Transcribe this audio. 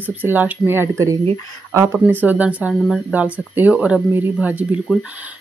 सबसे लास्ट में ऐड करेंगे। आप अपने स्वाद अनुसार नमक डाल सकते हो। और अब मेरी भाजी बिल्कुल